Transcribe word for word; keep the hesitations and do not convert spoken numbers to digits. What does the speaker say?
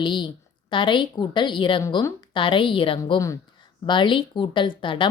தரை கூட்டல் இறங்கும் தரை இறங்கும். வழி கூட்டல் தடம்.